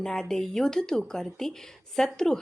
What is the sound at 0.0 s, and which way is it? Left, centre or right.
A woman's voice, centre.